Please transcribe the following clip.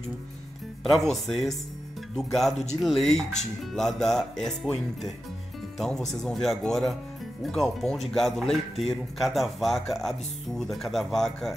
Para vocês do gado de leite lá da Expointer. Então vocês vão ver agora o galpão de gado leiteiro, cada vaca absurda, cada vaca.